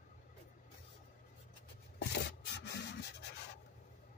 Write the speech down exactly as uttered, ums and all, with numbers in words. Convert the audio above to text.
(no speech)